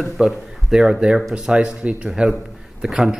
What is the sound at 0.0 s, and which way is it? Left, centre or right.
Speech, centre.